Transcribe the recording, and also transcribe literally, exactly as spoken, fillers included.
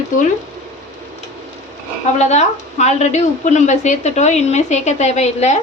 தூள். அவ்வளோதான். ஆல்ரெடி உப்பு நம்ம சேர்த்துட்டோம், இனிமேல் சேர்க்க தேவையில்லை.